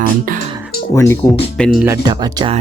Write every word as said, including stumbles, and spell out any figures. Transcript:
ารย์ วันนี้กูเป็นระดับอาจารย์